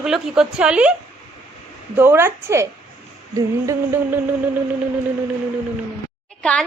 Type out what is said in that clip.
এগুলো কি করছে অলি? দৌড়াচ্ছে। ডুং ডুং ডুং ডুং ডুং ডুং ডুং ডুং ডুং ডুং ডুং ডুং ডুং ডুং। কান।